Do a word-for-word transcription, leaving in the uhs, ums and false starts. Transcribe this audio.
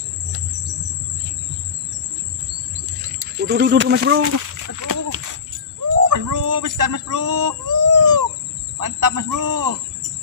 Duh, duh, duh, duh, Mas Bro. Aduh. Uh, Mas Bro, besar Mas Bro. Uh, mantap Mas Bro.